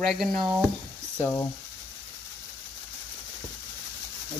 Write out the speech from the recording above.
Oregano. So I